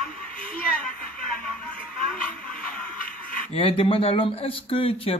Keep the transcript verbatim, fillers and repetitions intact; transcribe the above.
Et elle demande à l'homme, est-ce que tu es